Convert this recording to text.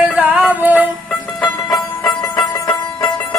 যাব।